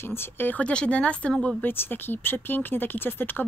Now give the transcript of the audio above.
Chociaż 11 mógłby być taki przepiękny, taki ciasteczkowy.